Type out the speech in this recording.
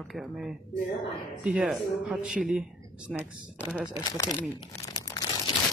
Her med de her hot chili snacks, der er aspartam i.